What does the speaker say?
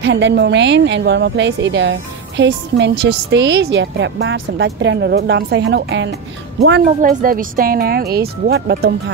Independent Moment, and one more place is the His Majesty, yeah, ព្រះបាទសម្ដេចព្រះនរោត្តមសីហនុ and one more place that we stand now is វត្តបទុម។